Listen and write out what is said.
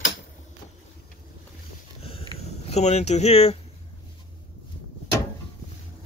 Coming in through here.